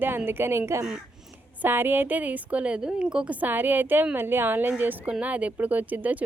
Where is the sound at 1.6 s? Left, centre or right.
Right; by 3.2 s centre.